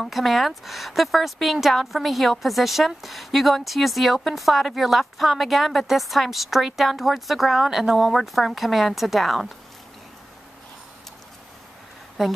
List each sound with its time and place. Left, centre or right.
0.0 s a woman's voice: centre
12.2 s a woman's voice: centre